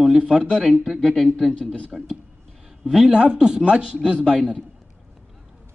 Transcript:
Only further get entrenched in this country. We'll have to smudge this binary.